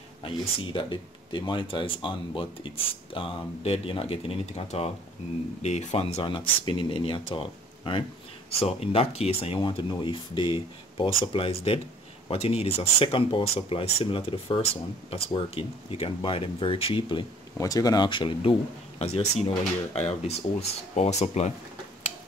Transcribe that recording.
And you see that the monitor is on, but it's dead. You're not getting anything at all, and the fans are not spinning any at all. All right, so in that case, and you want to know if the power supply is dead, what you need is a second power supply similar to the first one that's working. You can buy them very cheaply. What you're going to actually do, as you're seeing over here, I have this old power supply.